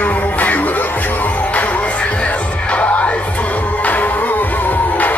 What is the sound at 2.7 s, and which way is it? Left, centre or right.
Music, left.